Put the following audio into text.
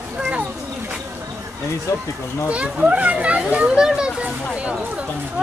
And it's optical, not the.